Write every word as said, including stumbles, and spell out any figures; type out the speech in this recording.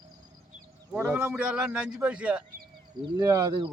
உடம்பெல்லாம் முடியாதுலாம் நஞ்சு போயிடுச்சு. இல்லையா அதுக்கு.